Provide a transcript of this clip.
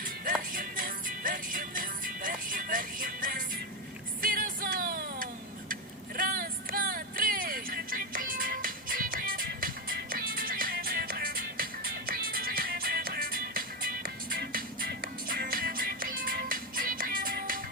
Вверх і вниз, вверх і вниз, вверх і вверх і вниз. Всі разом. Раз, два, три.